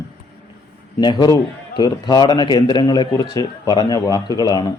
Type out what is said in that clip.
നെഹ്റു തീർത്ഥാടന കേന്ദ്രങ്ങളെക്കുറിച്ച് പറഞ്ഞ വാക്കുകളാണ്.